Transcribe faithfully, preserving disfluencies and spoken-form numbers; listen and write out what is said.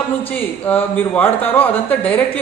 నుంచి మీరు వాడతారో అదంతా డైరెక్ట్లీ.